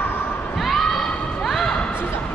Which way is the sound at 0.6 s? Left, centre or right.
Centre.